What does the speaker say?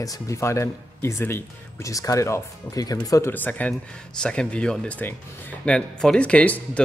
Simplify them easily, which is cut it off. Okay, you can refer to the second video on this thing. Now, for this case, the